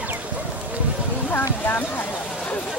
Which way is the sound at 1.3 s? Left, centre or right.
Left.